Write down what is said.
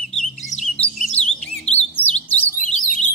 (no speech)